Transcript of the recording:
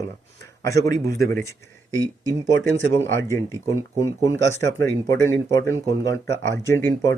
আশা করি বুঝতে পেরেছি এই ইম্পর্টেন্স এবং আর্জেন্টি, কোন কোন কোন কাজটা আপনার ইম্পর্টেন্ট, কোন কাজটা আর্জেন্ট।